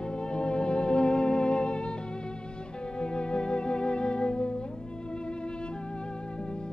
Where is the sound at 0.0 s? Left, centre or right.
Left.